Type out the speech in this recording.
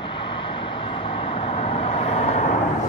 (no speech)